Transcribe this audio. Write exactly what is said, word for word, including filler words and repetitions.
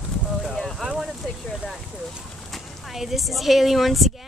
Oh yeah, I want a picture of that too. Hi, this is Haley once again.